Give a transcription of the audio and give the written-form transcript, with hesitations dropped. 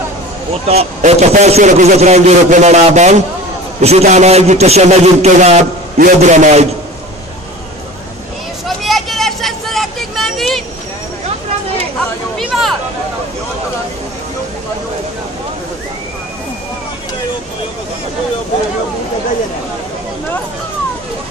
Ott a felsorakozott rendőrök vonalában, és utána együttesen megyünk tovább, jobbra majd. És ha mi egyenesen szeretnénk menni? Jobbra még! Akkor mi van?